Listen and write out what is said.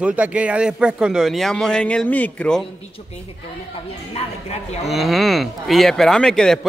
Resulta que ya después cuando veníamos en el micro. Hay un dicho que dice que en esta vida nada es gratis ahora. Y espérame que después.